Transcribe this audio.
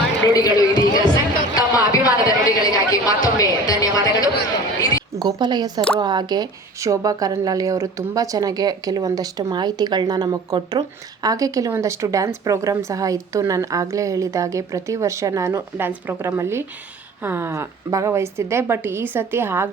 ನುಡಿಗಳು ಇದೀಗ ಸರ್. ತಮ್ಮ ಅಭಿಮಾನದ ನುಡಿಗಳಿಗಾಗಿ ಮತ್ತೊಮ್ಮೆ ಧನ್ಯವಾದಗಳು. ಗೋಪಾಲಯ್ಯ ಸರು ಹಾಗೆ ಶೋಭಾ ಕರಂದ್ಲಾಜೆ ಅವರು ತುಂಬ ಚೆನ್ನಾಗಿ ಕೆಲವೊಂದಷ್ಟು ಮಾಹಿತಿಗಳನ್ನ ನಮಗೆ ಕೊಟ್ಟರು. ಹಾಗೆ ಕೆಲವೊಂದಷ್ಟು ಡ್ಯಾನ್ಸ್ ಪ್ರೋಗ್ರಾಮ್ ಸಹ ಇತ್ತು. ನಾನು ಆಗಲೇ ಹೇಳಿದ ಹಾಗೆ ಪ್ರತಿ ವರ್ಷ ನಾನು ಡ್ಯಾನ್ಸ್ ಪ್ರೋಗ್ರಾಮಲ್ಲಿ ಭಾಗವಹಿಸ್ತಿದ್ದೆ. ಬಟ್ ಈ ಸತಿ.